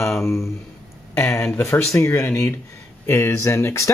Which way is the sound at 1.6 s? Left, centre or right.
Left.